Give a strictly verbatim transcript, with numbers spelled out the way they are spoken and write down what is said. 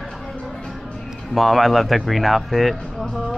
Mom, I love that green outfit. Uh-huh.